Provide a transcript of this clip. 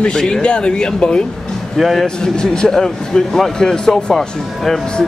Machine down there, we can buy them. Yeah, like so far, she's.